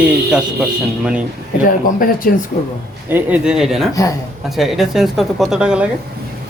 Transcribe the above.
কাজ করছেন মানে? এটা কম্প্রেসার চেঞ্জ করব। এই যে এটা না? হ্যাঁ। আচ্ছা, এটা চেঞ্জ করতে কত টাকা লাগে?